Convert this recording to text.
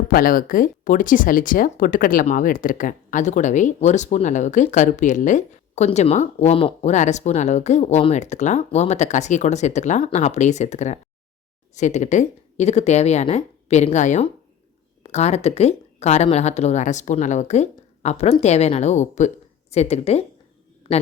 அளவுக்கு பொடிச்சு சலிச்ச பொட்டுக்கடலை மாவு எடுத்திருக்கேன். அது கூடவே ஒரு ஸ்பூன் அளவுக்கு கருப்பு எள்ளு, கொஞ்சமாக ஓமம், ஒரு அரை ஸ்பூன் அளவுக்கு ஓமம் எடுத்துக்கலாம். ஓமத்தை கசக்கி கூட சேர்த்துக்கலாம், நான் அப்படியே சேர்த்துக்கிறேன். சேர்த்துக்கிட்டு இதுக்கு தேவையான பெருங்காயம், காரத்துக்கு கார மிளகாத்தூள் ஒரு அரை ஸ்பூன் அளவுக்கு, அப்புறம் தேவையான அளவு உப்பு சேர்த்துக்கிட்டு.